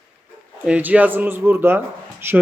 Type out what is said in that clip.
Cihazımız burada.